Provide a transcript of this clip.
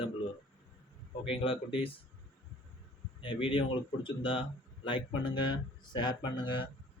ஓகேங்களா குட்டீஸ்? என் வீடியோ உங்களுக்கு பிடிச்சிருந்தா லைக் பண்ணுங்கள், ஷேர் பண்ணுங்கள்.